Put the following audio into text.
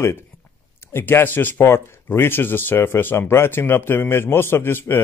A gaseous part reaches the surface and brightening up the image. Most of these